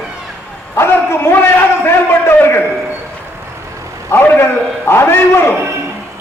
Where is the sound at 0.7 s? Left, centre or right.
Left.